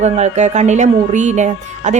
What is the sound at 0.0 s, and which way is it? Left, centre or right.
Speech, right.